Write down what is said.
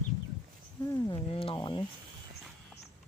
หนอน